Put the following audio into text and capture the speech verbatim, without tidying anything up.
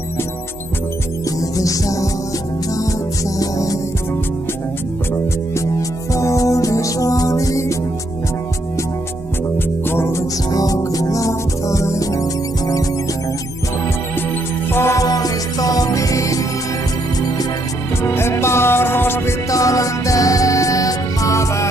The sun outside, phone is running, calling smoke a lifetime. Phone is talking about hospital and dead mother.